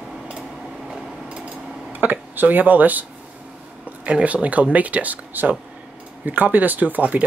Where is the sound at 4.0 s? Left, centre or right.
Right.